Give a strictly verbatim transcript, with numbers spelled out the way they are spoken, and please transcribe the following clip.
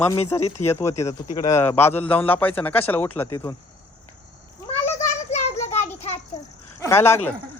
Mummy जर इथे येत होती तर तू तिकडं बाजूला जाऊन लपायचं ना, कशाला उठला तिथून? मला जोरात लागलं गाडी थाच. काय लागलं?